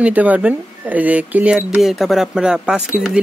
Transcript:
নিতে পারবেন। এই যে ক্লিয়ার দিয়ে তারপর আপনারা 5 কেজি।